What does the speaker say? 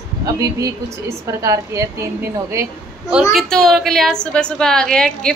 अभी भी कुछ इस प्रकार की है, 3 दिन हो गए। और कितने के लिए आज सुबह सुबह आ गया है गिफ्ट।